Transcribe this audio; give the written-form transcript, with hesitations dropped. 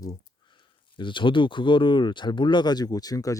그래서 저도 그거를 잘 몰라가지고 지금까지.